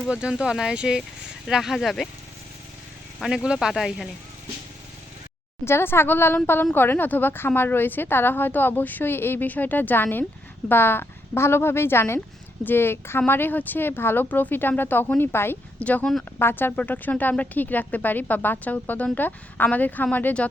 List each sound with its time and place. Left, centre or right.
0.1 s speech: centre
3.3 s speech: centre
5.6 s a woman's voice: left
15.8 s speech: left
16.4 s a woman's voice: left
16.7 s speech: left